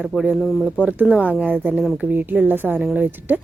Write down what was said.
പൊടിയൊന്നും നമ്മൾ പുറത്തുനിന്ന് വാങ്ങാതെ തന്നെ നമുക്ക് വീട്ടിലുള്ള സാധനങ്ങൾ വെച്ചിട്ട്.